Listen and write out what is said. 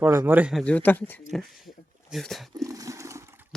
પડે મરે જીવતા નથી જીવતા.